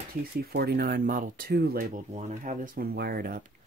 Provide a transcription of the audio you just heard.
TC49 Model 2 labeled one. I have this one wired up.